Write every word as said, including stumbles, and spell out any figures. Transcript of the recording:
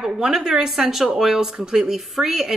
One of their essential oils completely free and